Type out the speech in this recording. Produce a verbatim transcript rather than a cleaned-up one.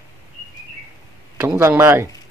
Chống giang mai.